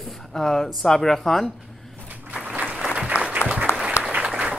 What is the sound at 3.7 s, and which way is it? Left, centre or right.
Applause, left.